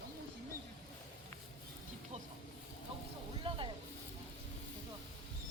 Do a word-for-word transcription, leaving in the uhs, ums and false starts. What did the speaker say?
연못이 있는 줄 몰랐어요. 깊어서 여기서 올라가야 보이잖아. 그래서.